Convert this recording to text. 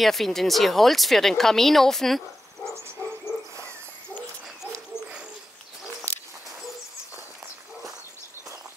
Hier finden Sie Holz für den Kaminofen.